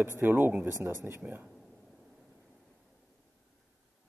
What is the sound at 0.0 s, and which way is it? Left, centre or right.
Speech, right.